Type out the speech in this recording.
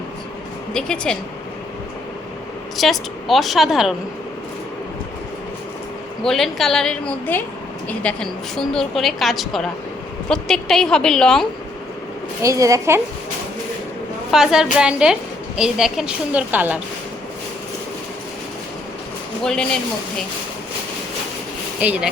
দেখেছেন, জাস্ট অসাধারণ গোল্ডেন কালারের মধ্যে। এই যে দেখেন সুন্দর করে কাজ করা, প্রত্যেকটাই হবে লং। এই যে দেখেন ফাজার ব্র্যান্ডের, এই যে দেখেন সুন্দর কালার গোল্ডেনের মধ্যে। এই যে দেখেন।